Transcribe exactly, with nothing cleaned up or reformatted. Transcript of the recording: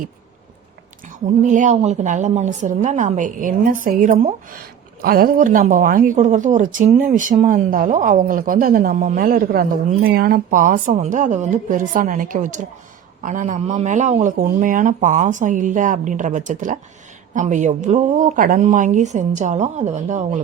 உண்மையிலே அவங்களுக்கு நல்ல மனசு இருந்தால் நாம் என்ன செய்கிறோமோ, அதாவது ஒரு நம்ம வாங்கி கொடுக்குறது ஒரு சின்ன விஷயமா இருந்தாலும் அவங்களுக்கு வந்து அந்த நம்ம மேலே இருக்கிற அந்த உண்மையான பாசம் வந்து அதை வந்து பெருசாக நினைக்க வச்சிரும். ஆனால் நம்ம மேலே அவங்களுக்கு உண்மையான பாசம் இல்லை அப்படின்ற பட்சத்தில் நம்ம எவ்வளோ கடன் வாங்கி செஞ்சாலும் அது வந்து அவங்களுக்கு.